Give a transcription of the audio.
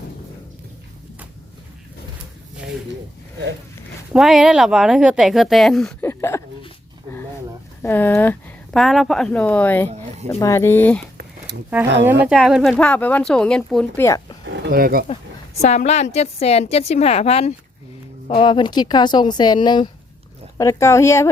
ไว้ได้หรอบ่นั่นคือแตะคือแตน เออพาเราพอหน่อยสบายดี ไปเอาเงินมาจ่ายเพิ่นเพิ่นพาไปวันส่งเงินปูนเปียก อะไรก็ 3,775,000เพราะว่าเพิ่นคิดค่าส่ง100,000บ่ได้เก่าเฮียเพิ่น